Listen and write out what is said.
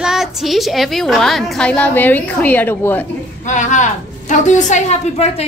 Teach everyone. Kyla very clear the word. How do you say happy birthday?